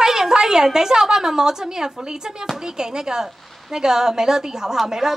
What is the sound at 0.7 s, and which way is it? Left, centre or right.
A woman's voice, centre.